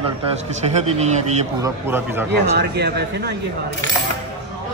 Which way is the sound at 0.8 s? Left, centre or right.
Centre.